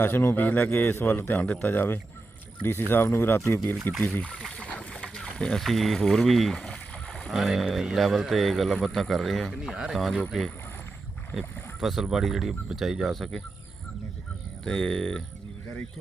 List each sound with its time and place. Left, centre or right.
0.0 s speech: left
0.3 s speech: left
0.9 s speech: left
1.3 s speech: left
4.0 s speech: left
4.5 s a sound: left; by 6.6 s centre
6.6 s rowboat: left
7.3 s speech: centre
9.6 s speech: centre
9.9 s speech: centre
14.6 s speech: centre